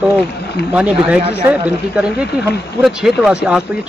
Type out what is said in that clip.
तो माननीय विधायक जी से विनती करेंगे कि हम पूरे क्षेत्रवासी, आज तो ये।